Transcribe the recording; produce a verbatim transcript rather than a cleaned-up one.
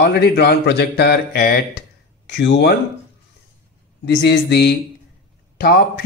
Already drawn projector at Q one. This is the top.